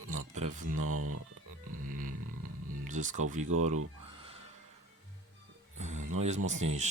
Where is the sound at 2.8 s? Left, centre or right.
Right.